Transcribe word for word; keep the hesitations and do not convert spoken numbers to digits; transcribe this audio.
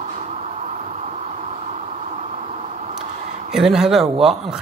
إذن هذا هو.